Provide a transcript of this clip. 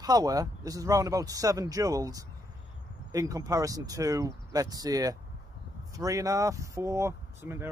Power, this is round about 7 joules in comparison to, let's say, 3.5, 4, something.